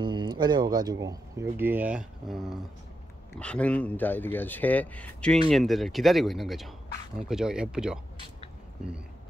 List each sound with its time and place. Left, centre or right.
0.0 s speech: centre